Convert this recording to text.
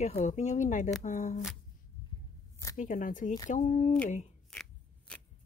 Cái hở với nhau bên này được mà. Cái chỗ nào xử lý chống vậy.